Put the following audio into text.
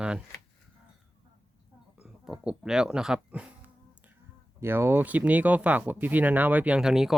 งาน ประกบแล้วนะครับ เดี๋ยวคลิปนี้ก็ฝากพี่ๆนะๆไว้เพียงเท่านี้ก่อน